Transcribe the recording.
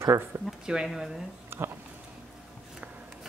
Perfect. Do anything with this? Oh.